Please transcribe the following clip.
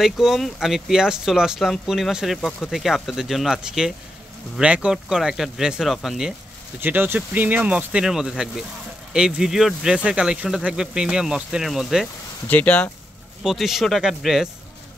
আলাইকুম, আমি পিয়াস চলে আসলাম পূর্ণিমা শাড়ির পক্ষ থেকে আপনাদের জন্য আজকে রেকর্ড করা একটা ড্রেসের অফার নিয়ে। তো যেটা হচ্ছে প্রিমিয়াম মসলিনের মধ্যে থাকবে। এই ভিডিওর ড্রেসের কালেকশনটা থাকবে প্রিমিয়াম মসলিনের মধ্যে, যেটা 2500 টাকার ড্রেস।